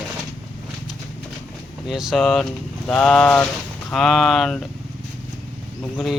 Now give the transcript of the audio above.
બેસન, દાળ, ખાંડ, ડુંગળી.